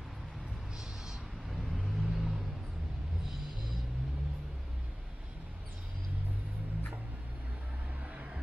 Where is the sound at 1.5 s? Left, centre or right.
Centre.